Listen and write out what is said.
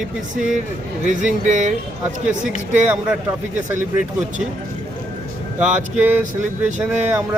পিসির raising day আজকে 6 day আমরা ট্রাফিকে সেলিব্রেট করছি। তা আজকে সেলিব্রেশনে আমরা